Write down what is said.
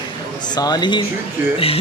Salih'in Çünkü.